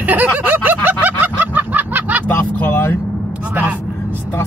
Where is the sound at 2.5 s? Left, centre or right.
Left.